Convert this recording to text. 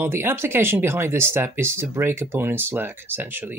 Now, the application behind this step is to break opponent's leg, essentially.